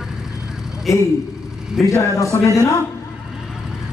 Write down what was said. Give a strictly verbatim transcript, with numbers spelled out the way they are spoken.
ଏଇ ବିଜୟା ଦଶମୀ ଦିନ।